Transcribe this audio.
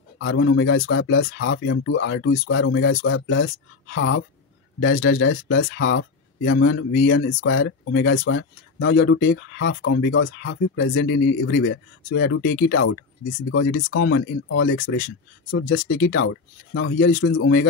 R1 omega square plus half M2 R2 square omega square plus half dash dash dash plus half M1 Vn square omega square. Now you have to take half common because half is present in everywhere, so you have to take it out. This is because it is common in all expression, so just take it out. Now here students, omega